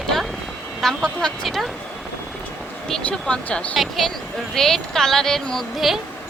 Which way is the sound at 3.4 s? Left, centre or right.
Centre.